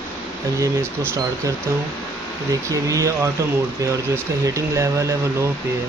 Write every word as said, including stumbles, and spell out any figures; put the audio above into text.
अब ये मैं इसको स्टार्ट करता हूँ। देखिए अभी ये ऑटो मोड पे है और जो इसका हीटिंग लेवल है वो लो पे है।